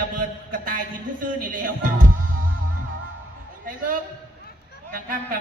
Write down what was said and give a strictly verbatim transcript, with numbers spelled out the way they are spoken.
ระเบิดกระต่ายทิมซื่อๆนี่เร็ว ไปเบิ้ง กลางค่ำกลาง